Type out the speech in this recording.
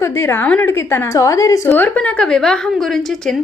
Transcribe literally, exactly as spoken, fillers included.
కొద్దీ రావణుడికి తన సోదరి శూర్పణఖ వివాహం గురించి చింత.